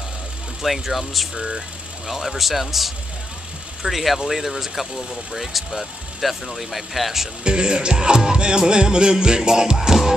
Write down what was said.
Been playing drums for, well, ever since. Pretty heavily. There was a couple of little breaks, but definitely my passion.